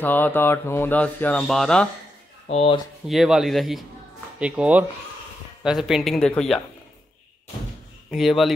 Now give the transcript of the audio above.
7 8 9 10 11 12 और ये वाली रही एक और। वैसे पेंटिंग देखो यार, ये वाली।